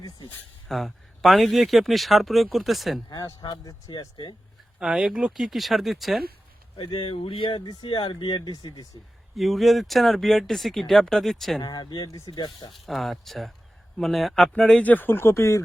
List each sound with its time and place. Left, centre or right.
0.7 s speech: centre
3.1 s speech: left
4.8 s speech: centre
6.7 s speech: left
9.3 s speech: centre
11.6 s speech: left
12.7 s speech: centre
14.8 s speech: left